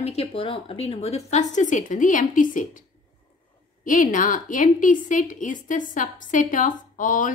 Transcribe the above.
ஆரம்பிக்க போகிறோம் அப்படின்னும் போது ஃபர்ஸ்ட் செட் வந்து எம்டி செட். ஏன்னா empty set is the subset of all.